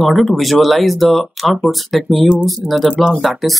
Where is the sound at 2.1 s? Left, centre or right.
Right.